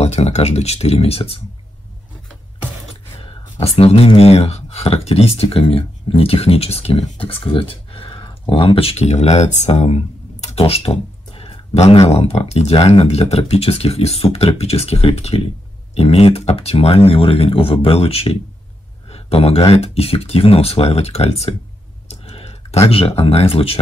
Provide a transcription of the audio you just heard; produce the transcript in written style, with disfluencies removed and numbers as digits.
Желательно каждые 4 месяца. Основными характеристиками, не техническими, так сказать, лампочки является то, что данная лампа идеальна для тропических и субтропических рептилий, имеет оптимальный уровень УВБ лучей, помогает эффективно усваивать кальций. Также она излучает